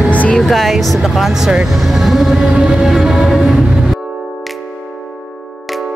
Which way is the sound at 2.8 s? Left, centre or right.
Centre.